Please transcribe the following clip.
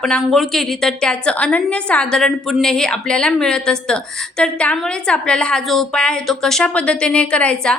आपण आंघोळ केली तर त्याचं अनन्यसाधारण पुण्य हे आपल्याला मिळत असतं. तर त्यामुळेच आपल्याला हा जो उपाय आहे तो कशा पद्धतीने करायचा.